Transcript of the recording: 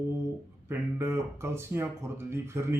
اوہ پنڈ کلسیاں خورد دی پھرنی۔